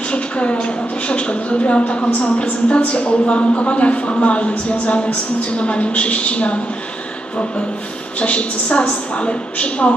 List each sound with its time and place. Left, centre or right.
0.1 s a woman's voice: left
8.2 s speech: left